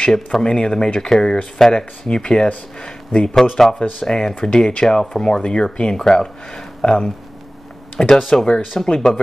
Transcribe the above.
Ship from any of the major carriers, FedEx, UPS, the post office, and for DHL for more of the European crowd. It does so very simply but